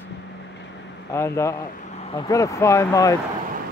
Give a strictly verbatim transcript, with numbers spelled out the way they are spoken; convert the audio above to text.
And uh, I'm going to find my